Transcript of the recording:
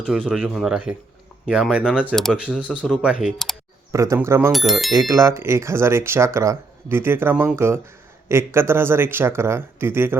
24 रोजी होणार आहे. या मैदानाचे बक्षिसाचं स्वरूप आहे: प्रथम क्रमांक 1,01,111, द्वितीय क्रमांक 71,111, तृतीय.